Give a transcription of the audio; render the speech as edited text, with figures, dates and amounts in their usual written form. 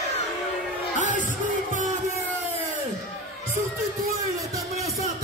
À genoux, Surtout toi, là, t'aimerais ça.